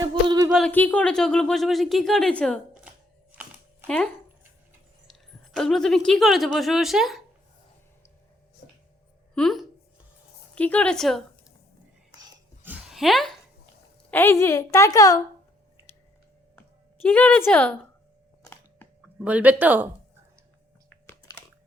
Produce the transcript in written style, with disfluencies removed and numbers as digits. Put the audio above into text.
তুমি বলো কি করেছো ওগুলো বসে বসে কি করেছো? হ্যাঁ, ওগুলো তুমি কি করেছো বসে বসে? হুম, কি করেছো? হ্যাঁ, এই যে তাকাও, কি করেছো বলবে তো?